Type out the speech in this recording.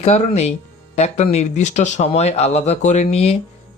কারণেই একটা নির্দিষ্ট সময় আলাদা করে নিয়ে।